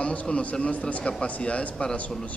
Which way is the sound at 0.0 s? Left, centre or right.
Left.